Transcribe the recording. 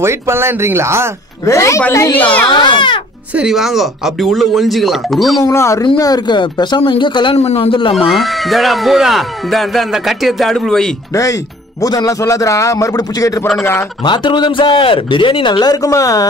Wait பண்ணலான்றீங்களா? Wait பண்ணிடலாம். சரி வாங்க, அப்படி உள்ள ஒளிஞ்சுக்கலாம். ரூமுங்களாம் அருமையா இருக்கு, பேசாம இங்கே கல்யாணம் பண்ண வந்துடலாமா? இந்தடா பூதம், இந்த இந்த இந்த கட்டியத்தை அடுப்புல வை. டேய் பூதம்லாம் சொல்லாதடா, மறுபடியும் புடிச்சு கேட்டு போறானுங்க. மாத்திருபூதம் சார், பிரியாணி நல்லா இருக்குமா?